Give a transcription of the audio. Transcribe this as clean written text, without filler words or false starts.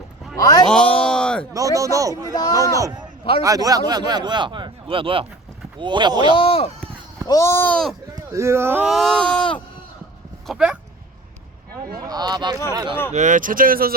아이고. No no no no no. 아, no야 no야 no야 no야 no야 no야. 볼이야 볼이야. 오! 이라. Cutback? 아, 막힙니다. 네, 최정현 선수.